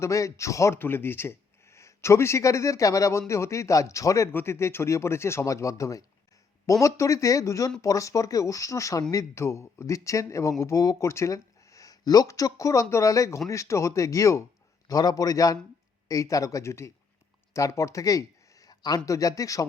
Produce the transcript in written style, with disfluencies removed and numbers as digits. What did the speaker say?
মাধ্যমে ঝড় তুলে দিয়েছে। ছবি শিকারীদের ক্যামেরাবন্দি হতেই তা ঝড়ের গতিতে ছড়িয়ে পড়েছে সমাজ মাধ্যমে। প্রমোদতরীতে দুজন পরস্পরকে উষ্ণ সান্নিধ্য দিচ্ছেন এবং উপভোগ করছিলেন। লোকচক্ষুর অন্তরালে ঘনিষ্ঠ হতে গিয়েও ধরা পড়ে যান এই তারকা জুটি। তারপর থেকেই আন্তর্জাতিক।